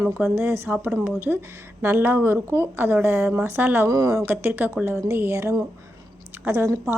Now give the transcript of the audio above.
நமக்கு வந்து சாப்பிடும்போது நல்லாவும் இருக்கும். அதோட மசாலாவும் கத்திரிக்காய்க்குள்ளே வந்து இறங்கும். அதை வந்து.